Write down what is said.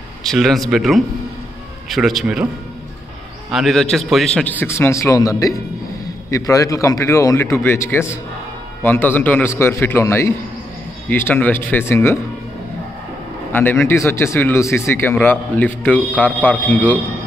Children's bedroom చూడొచ్చు మీరు. And ఇది వచ్చేసి పొజిషన్ వచ్చి 6 మంత్స్లో ఉందండి. ఈ ప్రాజెక్టులు కంప్లీట్గా only 2 BHKs, 1200 square ఫీట్లో ఉన్నాయి. East and west facing. And amenities వచ్చేసి వీళ్ళు CC camera, lift, car parking.